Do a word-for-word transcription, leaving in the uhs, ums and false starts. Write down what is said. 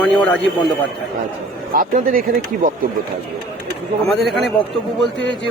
মাননীয় রাজীব বন্দ্যোপাধ্যায়। আচ্ছা, আপনাদের এখানে কি বক্তব্য থাকবে? আমাদের এখানে বক্তব্য বলতে যে।